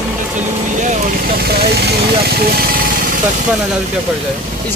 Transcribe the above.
Metre चली हुई है और इसका प्राइस जो है आपको 55,000 रुपया पड़ जाएगा।